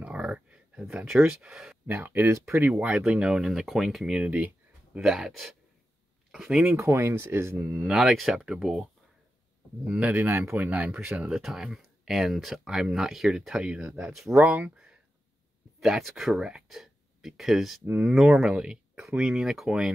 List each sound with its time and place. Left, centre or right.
0.0 s a sound: centre
1.4 s speech: centre
1.9 s speech: right
3.0 s speech: centre
6.8 s speech: right
7.8 s speech: centre
9.9 s speech: right
10.3 s speech: right
10.7 s speech: centre
14.3 s speech: right
14.6 s speech: centre